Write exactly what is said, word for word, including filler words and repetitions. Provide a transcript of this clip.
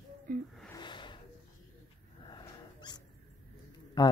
Mm.